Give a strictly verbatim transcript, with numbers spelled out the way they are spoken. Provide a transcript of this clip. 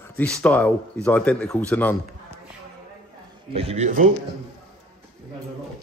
This style is identical to none. Thank you, beautiful.